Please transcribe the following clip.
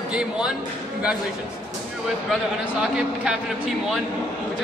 Game 1, congratulations. Here with brother Anas Saqib, the captain of Team 1, who